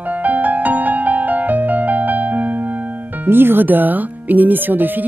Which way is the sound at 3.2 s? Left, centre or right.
Right.